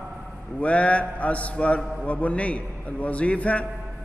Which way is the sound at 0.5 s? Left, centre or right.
Left.